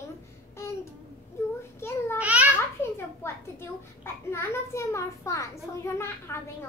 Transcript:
And you get a lot of options of what to do, but none of them are fun, so you're not having a